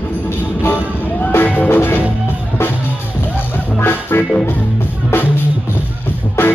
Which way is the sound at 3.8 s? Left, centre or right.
Left.